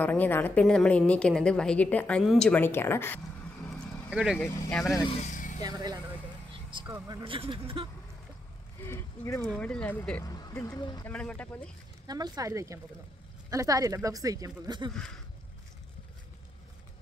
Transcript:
ഉറങ്ങിയതാണ്. പിന്നെ നമ്മൾ എണീക്കുന്നത് വൈകിട്ട് 5 മണിക്കാണ്. ക്യാമറ ക്യാമറയിലാണ് നോക്കുന്നത്. ഇങ്ങനെ മോഡലാണിത്. ഇതെന്തുവാ? നമ്മളെങ്ങോട്ടാ പോകുന്നത്? നമ്മൾ സാരി തയ്ക്കാൻ പോകുന്നു. അല്ല, സാരി അല്ല, ബ്ലൗസ് തയ്ക്കാൻ പോകുന്നു.